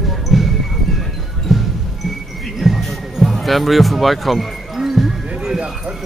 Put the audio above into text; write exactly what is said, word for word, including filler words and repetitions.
Werden wir hier vorbeikommen.